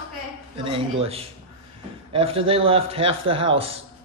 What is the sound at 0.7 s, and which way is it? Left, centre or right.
A man's voice, centre.